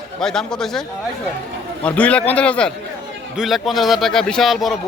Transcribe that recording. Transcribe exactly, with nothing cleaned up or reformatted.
ভাই, দাম কত হয়েছে? মানে দুই লাখ পঞ্চাশ হাজার, দুই লাখ পঞ্চাশ হাজার টাকা, বিশাল বড়।